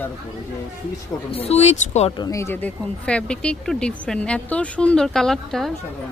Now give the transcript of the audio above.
Switch cotton, এই যে দেখুন ফ্যাব্রিকটা একটু ডিফারেন্ট, এত সুন্দর কালারটা।